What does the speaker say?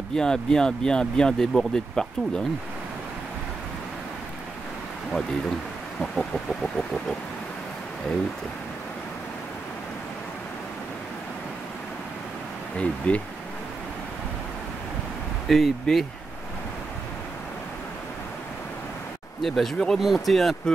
Bien, bien, bien, bien débordé de partout, là. Hein. Oh, dis donc. Eh oui. Eh B. Eh B. Eh ben, je vais remonter un peu.